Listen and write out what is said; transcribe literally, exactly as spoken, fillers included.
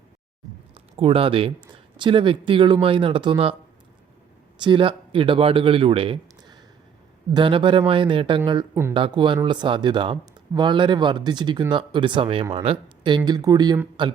കൂടാതെ ചില വ്യക്തികളുമായി നടത്തുന്ന ചില ഇടപാടുകളിലൂടെ ധനപരമായ നേട്ടങ്ങൾ ഉണ്ടാക്കുവാനുള്ള സാധ്യത വളരെ വർദ്ധിച്ചിരിക്കുന്ന ഒരു സമയമാണ്. എങ്കിൽ കൂടിയും.